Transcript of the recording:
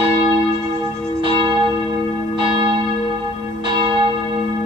(no speech)